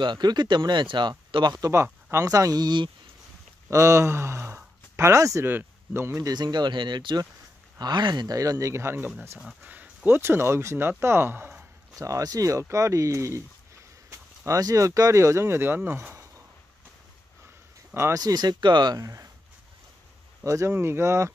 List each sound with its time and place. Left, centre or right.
0.0 s speech: right
1.7 s speech: right
2.2 s speech: right
3.7 s speech: right
5.4 s speech: right
6.2 s speech: right
9.6 s speech: right
11.9 s speech: right
17.9 s speech: right
18.2 s speech: right
18.9 s speech: right
20.4 s speech: right